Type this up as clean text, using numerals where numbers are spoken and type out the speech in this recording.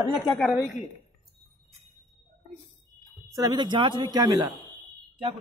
अभी तक क्या कार्रवाई की सर? अभी तक जांच में क्या मिला? क्या?